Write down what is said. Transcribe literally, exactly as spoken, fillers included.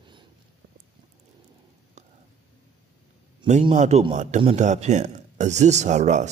မိန်းမတို့မှာ ဓမ္မတာဖြင့် အဇစ်စာရ။